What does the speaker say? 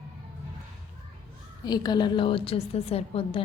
ఈ కలర్లో వచ్చేస్తే సరిపోద్ది.